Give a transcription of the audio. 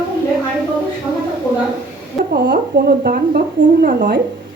বিনামূল্যে আইনগত সহায়তা প্রদান। পাওয়া কোনো দান বা করুণা নয়।